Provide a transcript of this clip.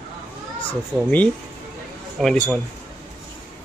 So for me, I want this one.